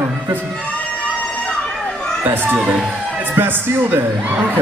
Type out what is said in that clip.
Bastille Day. It's Bastille Day.